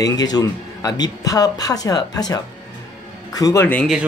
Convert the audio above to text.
낸 게 좀, 아, 미파 파샵 그걸 낸 게 좀.